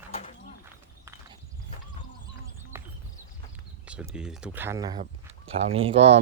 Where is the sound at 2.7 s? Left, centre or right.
Centre.